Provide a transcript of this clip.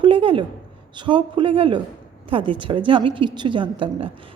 ভুলে গেল, সব ভুলে গেল। তাদের ছাড়া যে আমি কিচ্ছু জানতাম না।